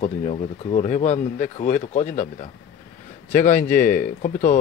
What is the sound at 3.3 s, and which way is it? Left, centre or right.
Speech, left.